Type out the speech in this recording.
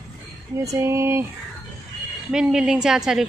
यो चाहिँ main building चाहिँ आचार्य।